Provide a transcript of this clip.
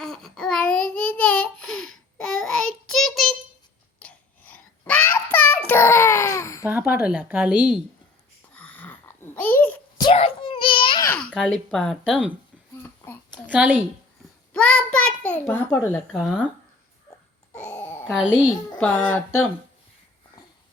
പാപ്പാട്ടല്ല, കളി. കളിപ്പാട്ടം. കളി. പാപ്പാട്ടല്ല, കളി പാട്ടം.